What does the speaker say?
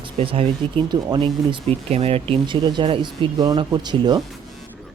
Express হাইওয়েতে কিন্তু অনেকগুলো speed camera team ছিল, যারা স্পিড গণনা করছিল।